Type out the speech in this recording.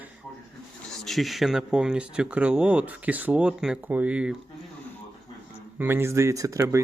Зчищене повністю крило, от в кислотнику, і мені здається, треба.